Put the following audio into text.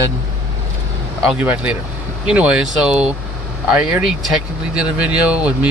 I'll get back later. Anyway, so I already technically did a video with me